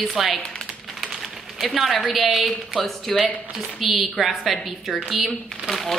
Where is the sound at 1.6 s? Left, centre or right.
Centre.